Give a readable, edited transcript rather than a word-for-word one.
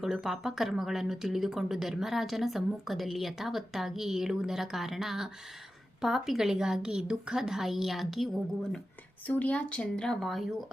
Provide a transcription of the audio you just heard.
ಪಾಪಕರ್ಮಗಳನ್ನು ತಿಳಿದುಕೊಂಡು ಧರ್ಮರಾಜನ ಸಮ್ಮುಖದಲ್ಲಿ ಯಥಾವತ್ತಾಗಿ ಹೇಳುವುದರ ಕಾರಣ ಪಾಪಿಗಳಿಗಾಗಿ ದುಃಖದಾಯಿಯಾಗಿ ಹೋಗುವನು. ಸೂರ್ಯ, ಚಂದ್ರ, ವಾಯು.